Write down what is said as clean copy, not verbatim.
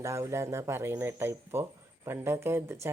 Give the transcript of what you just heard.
ഉണ്ടാവില്ല എന്നാണ് പറയുന്നത് കേട്ടോ. ഇപ്പോൾ പണ്ടൊക്കെ.